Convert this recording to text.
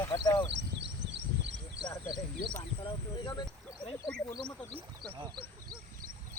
बताओ। ये बांधतालाव नहीं, कुछ बोलो मत अभी।